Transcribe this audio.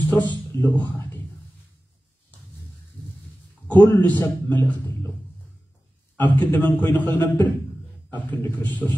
ክርስቶስ ልኡኻት ኢና። ኩሉ ሰብ መልእኽቲ ኣለዎ። ኣብ ክንዲ መን ኮይኑ ክነብር? ኣብ ክንዲ ክርስቶስ።